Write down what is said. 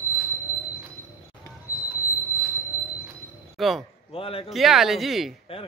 کی حال ہے جی؟